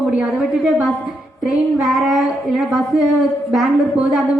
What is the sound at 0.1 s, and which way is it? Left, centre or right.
Speech, centre.